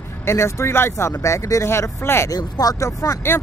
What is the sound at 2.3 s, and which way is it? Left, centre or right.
Speech, left.